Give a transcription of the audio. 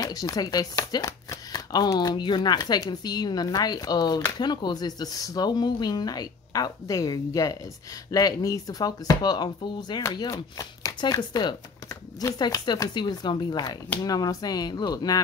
Action, take that step. You're not taking. See, even the Knight of Pentacles is the slow moving knight out there, you guys. That needs to focus on fool's errand. Yeah, take a step. Just take a step and see what it's gonna be like. You know what I'm saying? Look, 9.